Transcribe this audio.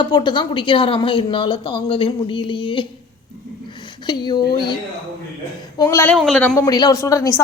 போட்டு தான் குடிக்கிறாராமா. என்னால் தாங்கவே முடியலையே. ஐயோ, உங்களாலே உங்களை நம்ப முடியல. அவர் சொல்கிறார், நீ.